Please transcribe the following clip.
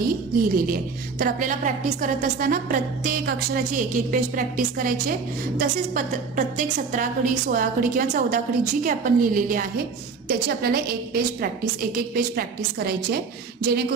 लिहिलेली आहे. तर आपल्याला प्रॅक्टिस करत असताना प्रत्येक अक्षराची एक एक पेज प्रॅक्टिस करायची आहे. तसेच प्रत्येक 17 खडी, 16 खडी किंवा 14 खडी जी काही आपण लिहिलेली आहे त्याची आपल्याला एक पेज प्रॅक्टिस, एक एक पेज प्रॅक्टिस करायची आहे, जेणेकरून.